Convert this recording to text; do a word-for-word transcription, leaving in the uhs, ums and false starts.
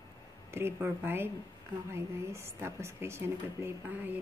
three, four, five. Okay guys. Tapos guys, yan, nagpe-play pa. Ayan.